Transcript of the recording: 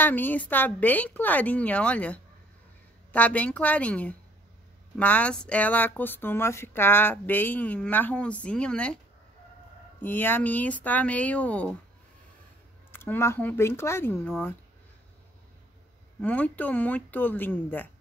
A minha está bem clarinha, olha. Tá bem clarinha. Mas ela costuma ficar bem marronzinho, né? E a minha está meio um marrom bem clarinho, ó. Muito, muito linda.